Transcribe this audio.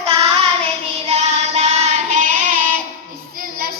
निराला है। इस।